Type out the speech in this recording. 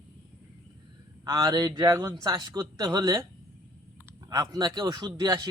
আর এই ড্রাগন চাষ করতে হলে আপনাকে ওষুধ দেওয়া।